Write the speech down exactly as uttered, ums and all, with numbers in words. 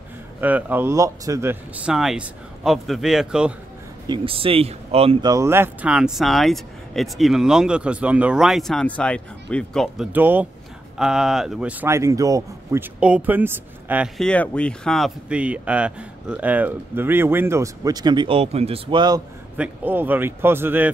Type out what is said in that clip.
Uh, a lot to the size of the vehicle. You can see on the left hand side it's even longer, 'cause on the right hand side we've got the door, uh, the sliding door which opens. Uh, here we have the, uh, uh, the rear windows which can be opened as well. I think all very positive.